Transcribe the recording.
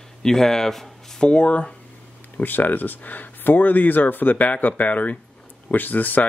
You have four, which side is this? Four of these are for the backup battery, which is this side.